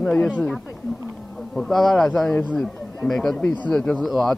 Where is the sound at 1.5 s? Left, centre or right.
Centre.